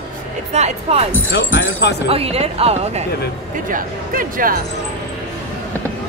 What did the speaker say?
It's not, it's paused. No, I unpaused it. Oh, you did? Oh, okay. Yeah, babe. Good job. Good job.